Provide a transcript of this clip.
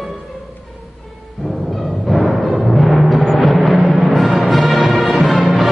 (no speech)